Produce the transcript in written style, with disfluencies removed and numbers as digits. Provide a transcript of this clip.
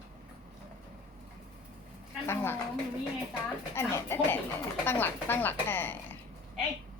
ตั้งหลัก ขนมอยู่นี่ไงจ๊ะ อันเนี้ยอันเนี้ยตั้งหลักตั้งหลัก เอ้ย